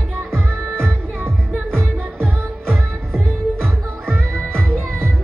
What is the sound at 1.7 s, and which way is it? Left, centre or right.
Music, centre.